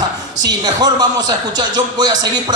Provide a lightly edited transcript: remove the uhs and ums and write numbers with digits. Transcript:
Sí, mejor vamos a escuchar, yo voy a seguir.